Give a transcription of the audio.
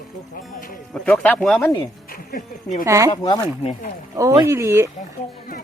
บักจกซับหัวมันนี่ นี่บักจกซับหัวมันนี่ โอ้ยอีหลี